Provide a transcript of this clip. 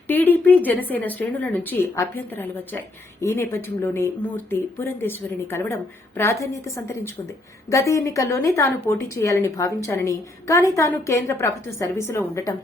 TDP, Janasena శ్రేణుల నుంచి అభ్యంతరాలు వచ్చాయి. ఈ నేపథ్యంలోనే మూర్తి పురంధేశ్వరిని కలవడం ప్రాధాన్యత సంతరించుకుంది. గత ఎన్నికల్లోనే తాను పోటీ చేయాలని భావించానని, కానీ తాను కేంద్ర ప్రభుత్వ సర్వీసులో ఉండటం